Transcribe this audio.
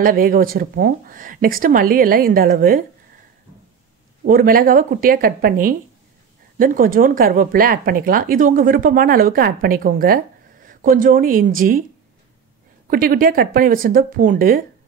நல்லா வேக வச்சுருப்போம். நெக்ஸ்ட்டு மல்லி இலை இந்த அளவு, ஒரு மிளகாவை குட்டியாக கட் பண்ணி தென் கொஞ்சோண்டு கருவேப்பிலை ஆட் பண்ணிக்கலாம். இது உங்கள் விருப்பமான அளவுக்கு ஆட் பண்ணிக்கோங்க. கொஞ்சோண்டு இஞ்சி, குட்டி குட்டியாக கட் பண்ணி வச்சுருந்த பூண்டு.